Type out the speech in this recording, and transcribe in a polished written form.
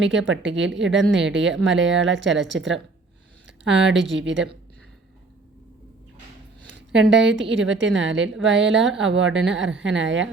പട്ടികയിൽ ഇടം നേടിയ മലയാള ചലച്ചിത്രം ആടുജീവിതം. 2024-ൽ വയലാർ അവാർഡിന് അർഹനായ.